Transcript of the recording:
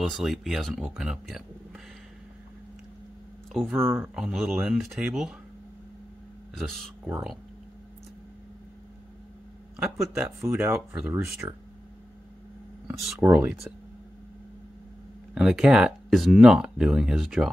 Asleep. He hasn't woken up yet. Over on the little end table is a squirrel. I put that food out for the rooster. The squirrel eats it. And the cat is not doing his job.